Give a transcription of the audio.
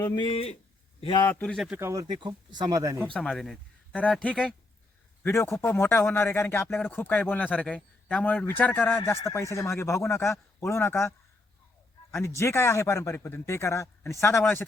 मी ह्या तुरीच्या पिकावरती खूप समाधानी आहे. खूप समाधानी आहे. तर ठीक आहे, व्हिडिओ खूप मोठा होणार आहे, कारण की आपल्याकडे खूप काही बोलण्यासारखं आहे. त्यामुळे विचार करा, जास्त पैशाच्या मागे भागू नका, पळू नका आणि जे काय आहे पारंपरिक पद्धतीने ते करा आणि साधा बाळा.